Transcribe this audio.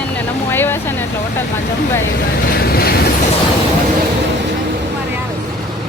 ને નમુ આવ્યા છે ને એટલે હોટલમાં જમવા આવ્યા છે.